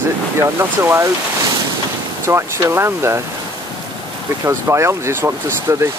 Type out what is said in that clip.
You're not allowed to actually land there because biologists want to study